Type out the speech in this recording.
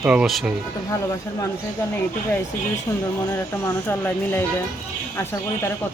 তো অবশ্যই। একটা ভালোবাসার মানুষের জন্য এইটুকু আইসি, যদি সুন্দর মনের একটা মানুষ আল্লাহ মিলাই দেয়, আশা করি তারা কথা।